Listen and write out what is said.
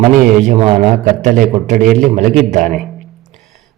ಮನೆಯ ಯಜಮಾನ ಕತ್ತಲೆ ಕೊಠಡಿಯಲ್ಲಿ ಮಲಗಿದ್ದಾನೆ.